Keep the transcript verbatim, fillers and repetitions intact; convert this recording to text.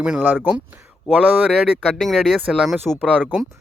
நல்லாயிருக்கும். உழவு rady cutting radius எல்லாமே சூப்பராக இருக்கும்.